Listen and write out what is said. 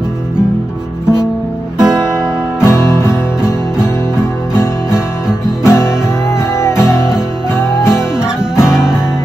(no speech)